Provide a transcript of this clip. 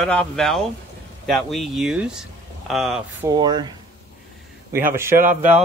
Shutoff valve that we use we have a shutoff valve.